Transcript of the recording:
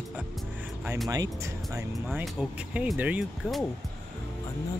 I might. Okay, there you go. Another.